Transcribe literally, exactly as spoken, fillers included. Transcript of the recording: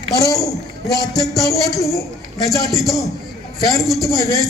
మరో అత్యంత ఓట్లు మెజార్టీతో ఫ్యాన్ గుర్తుపై వేసి.